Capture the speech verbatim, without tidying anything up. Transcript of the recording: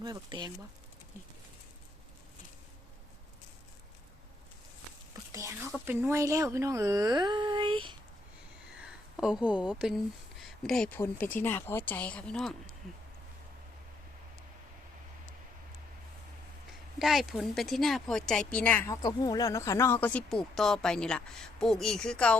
หน่วยบักแตงบ่ นี่ บักแตงเขาก็เป็นหน่วยแล้วพี่น้องเอ๋ย โอ้โห เป็น ได้ผลเป็นที่น่าพอใจค่ะพี่น้อง ได้ผลเป็นที่น่าพอใจปีหน้าเขาก็ฮู้แล้วเนาะค่ะเนาะเขาก็สิปลูกต่อไปนี่ล่ะปลูกอีกคือเก่า